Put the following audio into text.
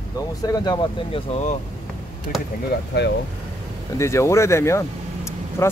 너무 세게 잡아 당겨서 그렇게 된 것 같아요. 근데 이제 오래되면.